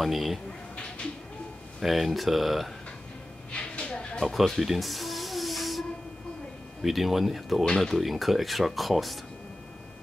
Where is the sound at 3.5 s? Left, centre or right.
Left.